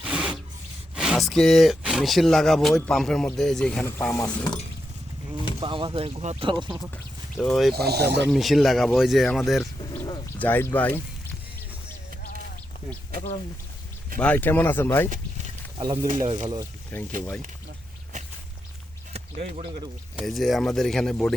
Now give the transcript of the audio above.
আজকে মেশিন লাগাবো ওই পাম্পের মধ্যে, এই যে এখানে পাম্প আছে, তো এই পাম্পে আমরা মেশিন লাগাবো। এই যে আমাদের জাহিদ ভাই, ভাই কেমন আছেন ভাই? আলহামদুলিল্লাহ ভাই, ভালো আছি। Thank you ভাই। এই যে আমাদের এখানে বোর্ডিং।